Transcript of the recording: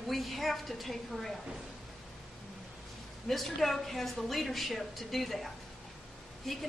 We have to take her out. Mr. Doak has the leadership to do that. He can